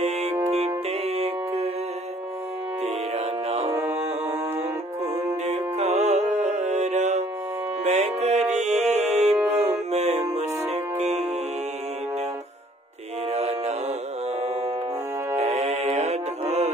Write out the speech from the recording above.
की टेक, तेरा नाम कुंडकारा। मैं गरीब मैं मस्कीन, तेरा नाम है आधार।